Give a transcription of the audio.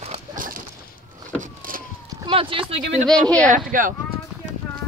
Come on, seriously, give me the fluffy. I have to go.